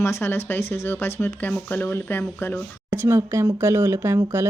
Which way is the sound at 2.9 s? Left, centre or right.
Right.